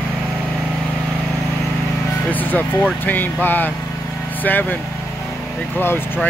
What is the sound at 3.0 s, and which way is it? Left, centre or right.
Speech, left.